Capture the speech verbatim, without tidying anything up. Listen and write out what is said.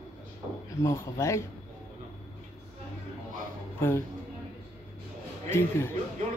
Dan mogen wij verdienen.